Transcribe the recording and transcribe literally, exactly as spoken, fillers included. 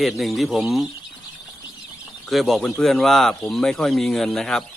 เหตุหนึ่งที่ผม เคยบอกเพื่อนๆว่าผมไม่ค่อยมีเงินนะครับ